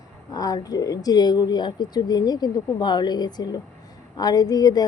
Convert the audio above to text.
আর জিরে গুঁড়ি, আর কিছু দিইনি, কিন্তু খুব ভালো লেগেছিলো। আর এদিকে।